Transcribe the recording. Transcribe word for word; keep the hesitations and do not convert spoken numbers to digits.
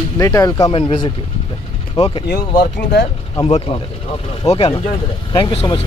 Later I'll come and visit you. Okay. You working there? I'm working there. No problem. Okay, Anna. Enjoy the day. Thank you so much.